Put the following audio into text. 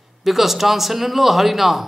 Because transcendental Harinam.